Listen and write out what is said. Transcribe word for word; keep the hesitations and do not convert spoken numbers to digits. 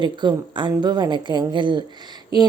இருக்கும் அன்பு வணக்கங்கள்.